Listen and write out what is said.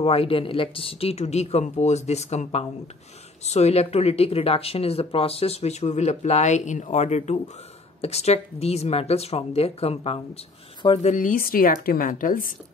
Provide an electricity to decompose this compound. So electrolytic reduction is the process which we will apply in order to extract these metals from their compounds. For the least reactive metals,